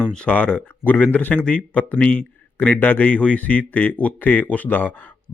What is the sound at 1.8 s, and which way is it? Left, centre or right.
A man's voice, left.